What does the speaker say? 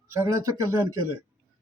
सगळ्याचं कल्याण केलं.